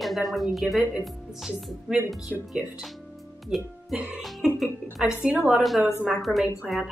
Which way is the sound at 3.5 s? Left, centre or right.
Centre.